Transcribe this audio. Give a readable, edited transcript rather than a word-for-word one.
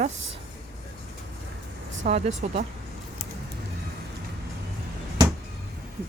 Biraz sade soda.